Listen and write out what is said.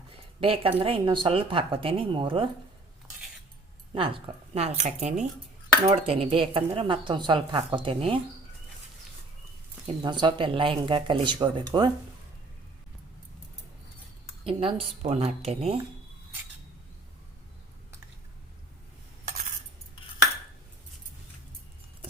ಬೇಕಂದ್ರೆ ಇನ್ನೊಂದು ಸ್ವಲ್ಪ ಹಾಕ್ಕೋತೀನಿ. 3, 4, 4 ಹಾಕೇನಿ. ನೋಡ್ತೀನಿ, ಬೇಕಂದ್ರೆ ಮತ್ತೊಂದು ಸ್ವಲ್ಪ ಹಾಕ್ಕೋತೀನಿ. ಇನ್ನೊಂದು ಸ್ವಲ್ಪ ಎಲ್ಲ ಹಿಂಗೆ ಕಲಿಸ್ಕೋಬೇಕು. ಇನ್ನೊಂದು ಸ್ಪೂನ್ ಹಾಕ್ತೇನೆ.